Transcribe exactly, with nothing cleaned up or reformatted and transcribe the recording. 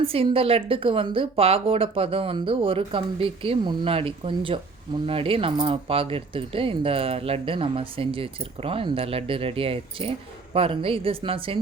இந்த லட்டுக்கு வந்து பாகோட பதம் வந்து ஒரு கம்பிக்கு முன்னாடி, கொஞ்சம் முன்னாடி நம்ம பாகு எடுத்துக்கிட்டு இந்த லட்டு நம்ம செஞ்சு வச்சுருக்குறோம். இந்த லட்டு ரெடி ஆயிடுச்சு பாருங்கள். இது நான் செஞ்சு.